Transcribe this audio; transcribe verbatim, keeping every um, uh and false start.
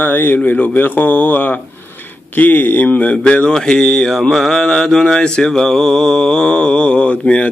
ולא בכוח, כי אם ברוחי אמר אדוני צבאות.